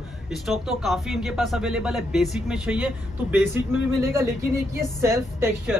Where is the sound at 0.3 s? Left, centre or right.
Centre.